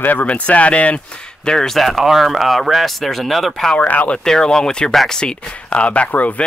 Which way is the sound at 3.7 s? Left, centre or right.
Left.